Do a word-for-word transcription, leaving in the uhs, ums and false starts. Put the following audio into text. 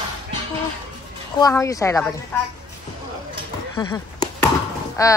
ครัวเฮาอยู่ไสล่ะบัดนี้ เออ